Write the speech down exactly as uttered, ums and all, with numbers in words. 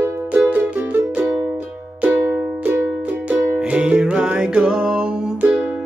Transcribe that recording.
Here I go.